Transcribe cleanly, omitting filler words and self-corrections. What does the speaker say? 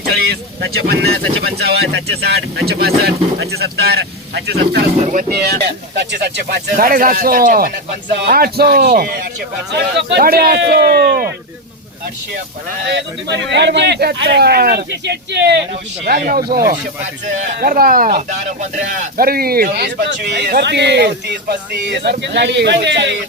40, 750, 755, 760, 765, 770, 770 सर्वज्ञ, 700, 705. 750. 800. 805. 850. 850. कर 75. 900. 905. कर 10. 10, 15. कर 20. 20, 25. कर 30. 30, 35. कर 40. 40.